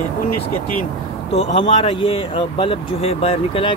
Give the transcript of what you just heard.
19 के 3, तो हमारा ये बल्ब जो है बाहर निकला।